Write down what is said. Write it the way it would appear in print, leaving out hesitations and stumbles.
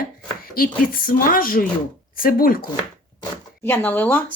І підсмажую цибульку. Я налила.